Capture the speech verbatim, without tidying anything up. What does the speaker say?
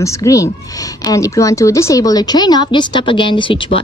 Green. And if you want to disable or turn off, just tap again the switch button.